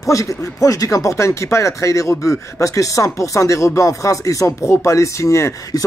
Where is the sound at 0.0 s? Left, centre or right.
Left.